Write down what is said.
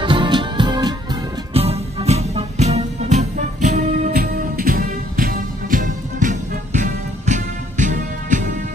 (no speech)